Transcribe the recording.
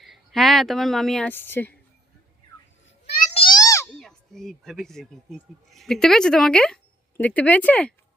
হ্যাঁ, তোমার মামি আসছে। দেখতে পেয়েছে তোমাকে? দেখতে পেয়েছে?